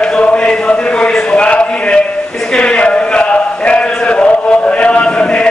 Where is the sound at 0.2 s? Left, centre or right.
Left.